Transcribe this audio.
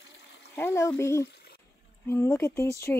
Hello, bee. I mean, look at these trees.